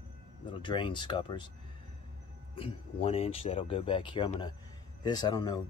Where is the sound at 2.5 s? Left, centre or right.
Centre.